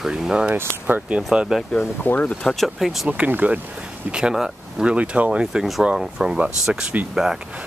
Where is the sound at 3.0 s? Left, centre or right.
Right.